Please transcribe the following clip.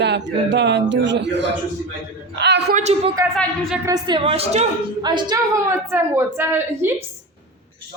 Тепло, да, дуже. Я бачу, знімайте на А хочу показати дуже красиво. А що оце? Це гіпс?